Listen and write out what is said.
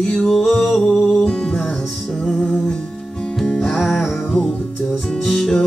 You, oh my son, I hope it doesn't show.